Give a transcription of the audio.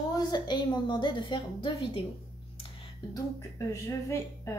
Et ils m'ont demandé de faire deux vidéos. Donc je vais